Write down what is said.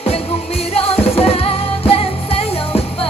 ยังคงมีรักแท้เป็นแสงนำไฟ